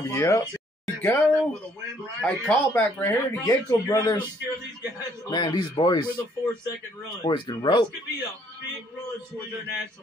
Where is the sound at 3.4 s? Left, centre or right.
Left.